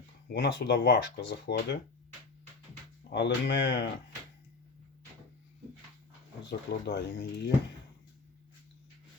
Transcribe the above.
Вона сюди важко заходить, але ми закладаємо її.